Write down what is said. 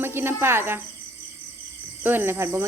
มากินนำป้าจ้ะ เอิ้นเลยผัดบ่มา